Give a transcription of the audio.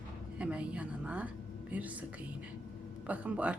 Hemen yanına bir sık iğne. Bakın bu.